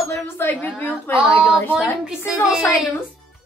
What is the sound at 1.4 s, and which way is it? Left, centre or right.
Speech, centre.